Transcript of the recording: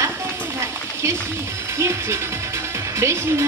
アンダー映画 QC 木内、塁審は。